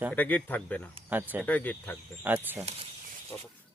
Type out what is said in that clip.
এটা গেট থাকবে না। আচ্ছা। এটা গেট থাকবে। আচ্ছা।